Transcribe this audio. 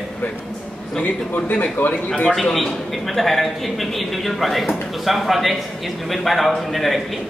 Right. So we need to put them accordingly. Accordingly. It may be hierarchy, it may be individual project. So some projects is driven by Rahul Shinde directly.